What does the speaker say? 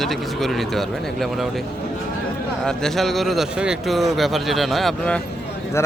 কিছু গরু নিতে পারবেন এগুলো মোটামুটি। আর দেশাল গরু দর্শক একটু ব্যাপার যেটা নয়, আপনারা যারা।